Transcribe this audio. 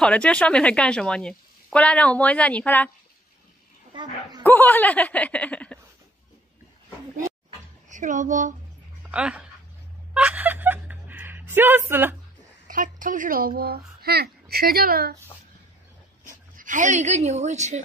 跑到这上面来干什么？你过来，让我摸一下你，快来，过来。吃萝卜。啊！笑死了。他不吃萝卜，哼，吃掉了。还有一个牛会吃。